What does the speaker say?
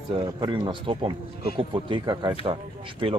Prvim nastopom, kako poteka, kaj sta Špelo